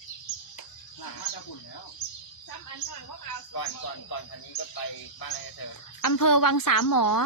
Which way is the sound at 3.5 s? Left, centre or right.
Left.